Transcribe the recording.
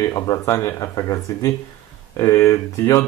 Obracanie efekt LCD. Diody.